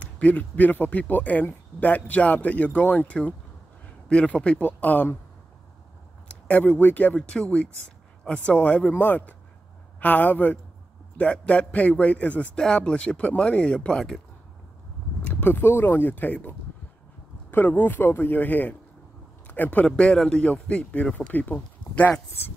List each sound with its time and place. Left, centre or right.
0.0 s speech: left
6.2 s a sound: centre
6.6 s speech: left
8.9 s speech: left
12.5 s speech: centre
15.2 s speech: left
20.0 s speech: centre
20.6 s speech: left